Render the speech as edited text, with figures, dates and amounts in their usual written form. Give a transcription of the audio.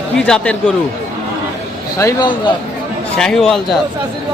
কি জাতের গরু? শাহিওয়াল জাত। শাহিওয়াল জাত।